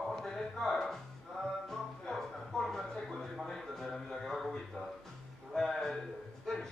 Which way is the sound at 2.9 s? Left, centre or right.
Centre.